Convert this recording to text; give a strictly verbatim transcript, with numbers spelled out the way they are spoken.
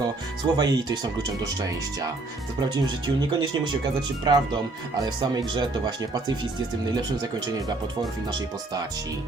Słowa jej litość są kluczem do szczęścia. Co w prawdziwym życiu niekoniecznie musi okazać się prawdą, ale w samej grze to właśnie pacyfizm jest tym najlepszym zakończeniem dla potworów i naszej postaci.